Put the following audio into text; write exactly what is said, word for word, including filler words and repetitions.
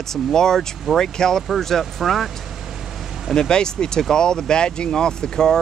Some large brake calipers up front, and they basically took all the badging off the car.